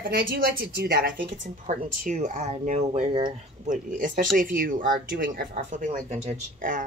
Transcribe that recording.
And I do like to do that. I think it's important to know where you're, especially if you are flipping like vintage.